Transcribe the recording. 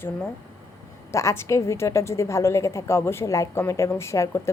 জন্য। তো আজকের ভিডিওটা যদি ভালো লেগে থাকে অবশ্যই লাইক, কমেন্ট এবং শেয়ার করতে।